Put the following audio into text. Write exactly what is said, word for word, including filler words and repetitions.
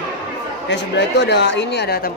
Yang sebelah itu ada ini, ada tempat.